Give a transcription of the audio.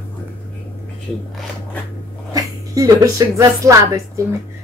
Лешек за сладостями.